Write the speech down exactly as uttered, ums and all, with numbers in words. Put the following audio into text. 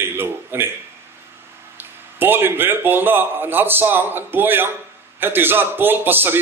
Lo ani. Paul in rel bol na an har sang an buayang heti zat paul pasari.